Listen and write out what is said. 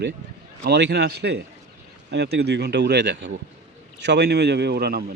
আমার এখানে আসলে আমি আপনাকে 2 ঘন্টা উড়ায় দেখাবো। সবাই নেমে যাবে, ওরা নামবে।